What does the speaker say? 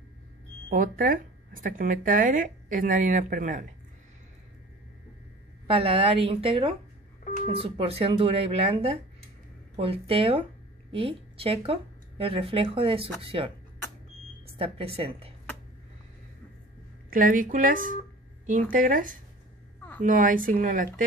Otra, hasta que meta aire, es narina permeable. Paladar íntegro en su porción dura y blanda. Volteo y checo el reflejo de succión. Está presente. Clavículas íntegras, no hay signo latente.